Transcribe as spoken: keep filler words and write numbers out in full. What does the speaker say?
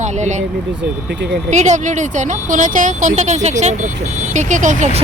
आलेलं आहे? P W डीचं आहे ना? कुणाच्या, कोणतं construction? P K construction.